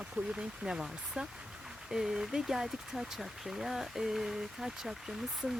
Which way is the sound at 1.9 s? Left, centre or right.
Centre.